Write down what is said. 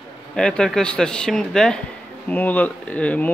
Evet arkadaşlar, şimdi de Muğla.